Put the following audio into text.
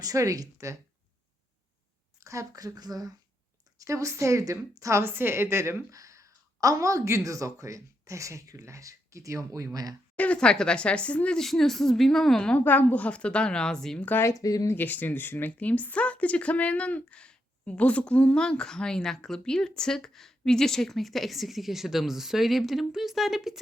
Şöyle gitti. Kalp kırıklığı. Kitabı sevdim. Tavsiye ederim. Ama gündüz okuyun. Teşekkürler. Gidiyorum uyumaya. Evet arkadaşlar, siz ne düşünüyorsunuz bilmem ama ben bu haftadan razıyım. Gayet verimli geçtiğini düşünmekteyim. Sadece kameranın bozukluğundan kaynaklı bir tık video çekmekte eksiklik yaşadığımızı söyleyebilirim. Bu yüzden de bir tık